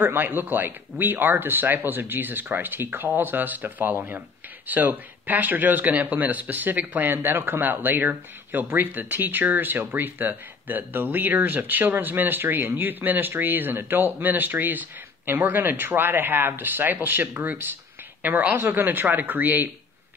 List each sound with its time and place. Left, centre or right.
0.0 s speech: right